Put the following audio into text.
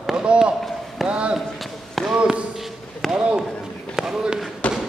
7 8 9 10 11.